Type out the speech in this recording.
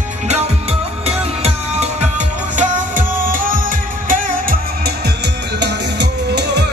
Lòng ước nhưng nào đâu dám nói, để tâm tư lại thôi.